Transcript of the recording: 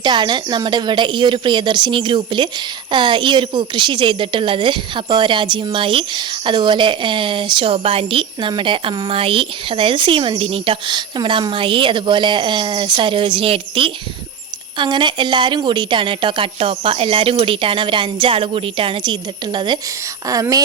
ാണ് നമ്മുടെ ഇവിടെ ഈ ഒരു പ്രിയദർശിനി ഗ്രൂപ്പിൽ ഈ ഒരു പൂക്കൃഷി ചെയ്തിട്ടുള്ളത്. അപ്പോൾ രാജിയമ്മായി, അതുപോലെ ശോഭാൻറ്റി, നമ്മുടെ അമ്മായി, അതായത് സീമന്തിനി കേട്ടോ, നമ്മുടെ അമ്മായി, അതുപോലെ സരോജിനി എടുത്തി, അങ്ങനെ എല്ലാവരും കൂടിയിട്ടാണ് കേട്ടോ, കട്ടോപ്പ എല്ലാവരും കൂടിയിട്ടാണ്, അവർ 5 ആൾ കൂടിയിട്ടാണ് ചെയ്തിട്ടുള്ളത്.